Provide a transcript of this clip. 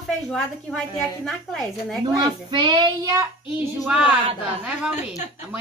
Feijoada que vai ter aqui na Clésia, né, Numa Clésia? Feia enjoada, né, Valmir?